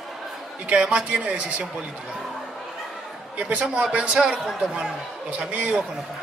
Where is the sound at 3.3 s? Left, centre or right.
Right.